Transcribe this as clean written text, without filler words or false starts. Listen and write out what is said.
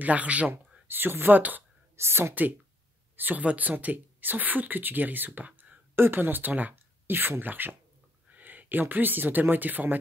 De l'argent sur votre santé. Sur votre santé. Ils s'en foutent que tu guérisses ou pas. Eux, pendant ce temps-là, ils font de l'argent. Et en plus, ils ont tellement été formatés.